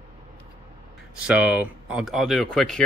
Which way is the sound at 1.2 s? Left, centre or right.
Centre.